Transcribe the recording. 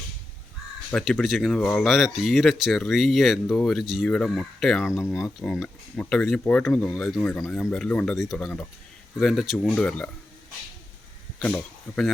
പറ്റിപ്പിടിച്ചിരിക്കുന്നത് വളരെ തീരെ ചെറിയ എന്തോ ഒരു ജീവിയുടെ മുട്ടയാണെന്നാണ് തോന്നുന്നത്. മുട്ട വിരിഞ്ഞ് പോയിട്ടുണ്ടെന്ന് തോന്നുന്നു. ഇത് നോക്കണം, ഞാൻ വിരൽ കൊണ്ട് അത് തുടങ്ങണ്ടോ. ഇതെന്റെ ചൂണ്ട് വിരല കണ്ടോ. അപ്പം ഞാൻ.